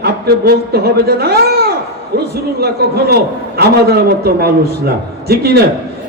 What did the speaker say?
আপনি বলতে হবে যে না, রাসূলুল্লাহ কখনো আমাদের মতো মানুষ না, ঠিকই না?